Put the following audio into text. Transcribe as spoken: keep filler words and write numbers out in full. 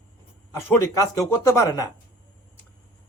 আর সঠিক কাজ কেউ করতে পারে না।